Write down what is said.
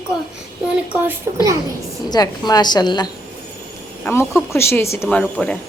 অনেক কষ্ট করে আগাইছি। যাক মাশাআল্লাহ, আম্মু খুব খুশি হয়েছি তোমার উপরে।